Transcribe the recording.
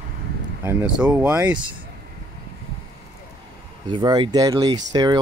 And as always, there's a very deadly serial